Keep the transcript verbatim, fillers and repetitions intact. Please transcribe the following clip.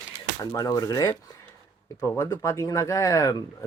அன்பானவர்களே, இப்போ வந்து பார்த்தீங்கன்னாக்கா.